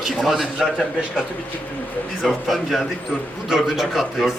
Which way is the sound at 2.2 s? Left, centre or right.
Centre.